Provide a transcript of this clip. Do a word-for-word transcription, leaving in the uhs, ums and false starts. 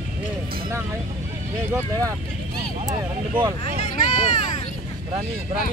Oke, tenang ayo. Oke, good lewat. Oke, run the ball. Berani, berani.